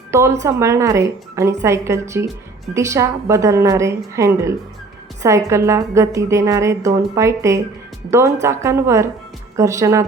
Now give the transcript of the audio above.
तोल सांभाळणारे आणि सायकलची दिशा बदलणारे हँडल, सायकलला गती देणारे दोन पायटे, दोन चाकांवर घर्षणा.